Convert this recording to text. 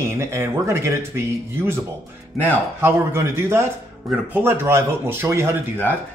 And we're going to get it to be usable. Now, how are we going to do that? We're going to pull that drive out and we'll show you how to do that.